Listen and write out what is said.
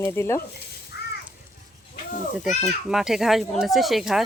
এনে দিল। এই যে দেখুন মাঠে ঘাস বুনেছে, সেই ঘাস।